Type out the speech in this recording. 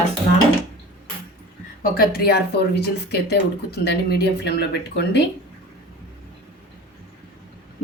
వేస్తున్నాను. ఒక 3 are 4 విజిల్స్కి అయితే ఉడుకుతుందండి. మీడియం ఫ్లేమ్లో పెట్టుకోండి.